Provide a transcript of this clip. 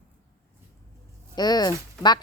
เออ บัก